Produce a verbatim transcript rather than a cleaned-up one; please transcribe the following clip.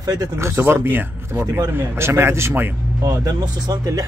فايده النص سنتي. اختبار مياه، اختبار مياه، اختبار مياه. ده فايدة- عشان ما يعديش مية. آه ده النص سنتي اللي.